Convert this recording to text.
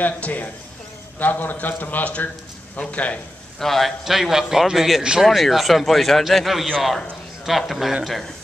Got 10. Not going to cut the mustard? Okay. All right. Tell you what, Ought to be getting 20 or someplace, hadn't they? I know you are. Talk to Matt there.